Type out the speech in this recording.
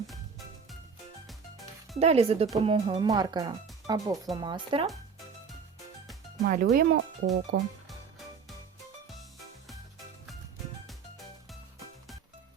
Далі за допомогою маркера або фломастера малюємо око.